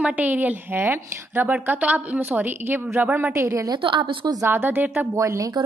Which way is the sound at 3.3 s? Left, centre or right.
Right.